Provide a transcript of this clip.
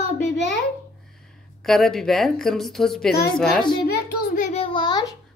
Biber. Karabiber, kırmızı toz biberimiz var. Karabiber, toz biber var.